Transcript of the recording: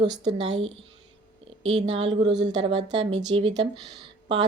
వస్తున్నాయి. ఈ 4 రోజుల తర్వాత మీ జీవితం.